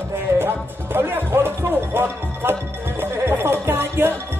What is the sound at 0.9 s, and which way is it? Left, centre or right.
Music, right.